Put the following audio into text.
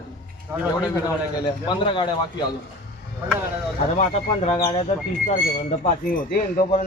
एवढ्या विनवण्या केल्या, 15 गाड्या बाकी अजून. अरे मग आता 15 गाड्या तर 30 तारखेपर्यंत पासिंग होती आणि तोपर्यंत.